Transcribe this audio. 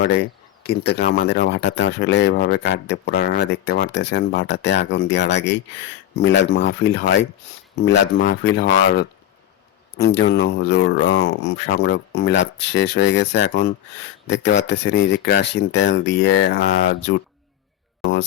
করে, কিন্তু আমাদের ভাটাতে আসলে এভাবে কাঠ দিয়ে পোড়ানো দেখতে পারতেছেন। ভাটাতে আগুন দেওয়ার আগেই মিলাদ মাহফিল হয়। মিলাদ মাহফিল হওয়ার জন্য হুজুর সংগ্রহ মিলাদ শেষ হয়ে গেছে। এখন দেখতে পাচ্ছেন এই যে কেরোসিন তেল দিয়ে জুট।